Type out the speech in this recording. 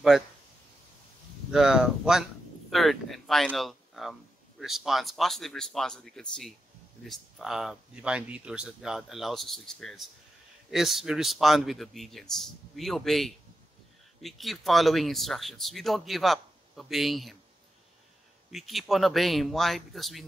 But the one third and final response, positive response that we could see in these divine detours that God allows us to experience, is we respond with obedience. We obey. We keep following instructions. We don't give up obeying Him. We keep on obeying Him. Why? Because we